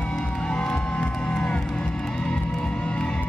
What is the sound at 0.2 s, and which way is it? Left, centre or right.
Music, centre.